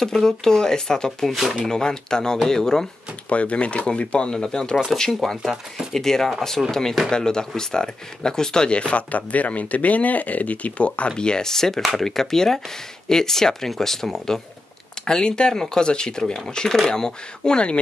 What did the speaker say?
Questo prodotto è stato appunto di 99 euro, poi ovviamente con Vipon l'abbiamo trovato a 50 ed era assolutamente bello da acquistare. La custodia è fatta veramente bene, è di tipo ABS per farvi capire, e si apre in questo modo. All'interno cosa ci troviamo? Ci troviamo un